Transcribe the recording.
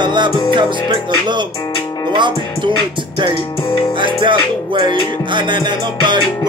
A lot of time, respect, I love. No, I'll be doing today. I stay out the way. I not nobody.